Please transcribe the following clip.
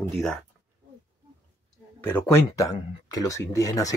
Profundidad. Pero cuentan que los indígenas se